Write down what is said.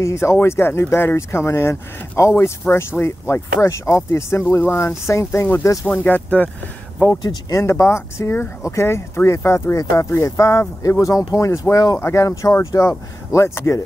He's always got new batteries coming in, always freshly, like fresh off the assembly line. Same thing with this one, got the voltage in the box here, okay, 385, 385, 385. It was on point as well. I got them charged up. Let's get it.